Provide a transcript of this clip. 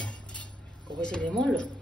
Cogéis el limón, los